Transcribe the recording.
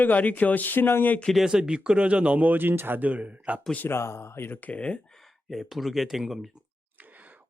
가리켜 신앙의 길에서 미끄러져 넘어진 자들, 라푸시라 이렇게 부르게 된 겁니다.